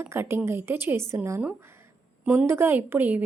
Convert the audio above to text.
Cutting అయితే చేస్తున్నాను. ముందుగా ఇప్పుడు ఈ